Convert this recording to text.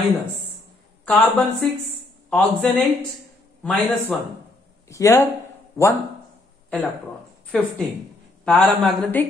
Minus. Carbon 6, oxygen 8, minus 1. Here 1 electron. 15. Paramagnetic.